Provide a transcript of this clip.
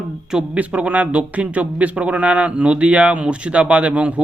24 Pargana, দক্ষিণ 24 পরগনা, নদিয়া, মুর্শিদাবাদ এবং